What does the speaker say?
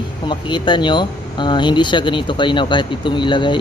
Kung makikita nyo, hindi siya ganito kalinaw kahit ito mo ilagay.